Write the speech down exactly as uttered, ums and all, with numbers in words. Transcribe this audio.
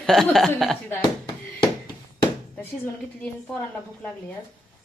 मसुरीची डाळ तर शिजवून घेतली आणि पोरांना भूक लागली आज.